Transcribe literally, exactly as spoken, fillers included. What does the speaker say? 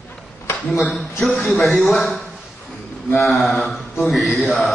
Nhưng mà trước khi về hưu ấy là tôi nghỉ ở.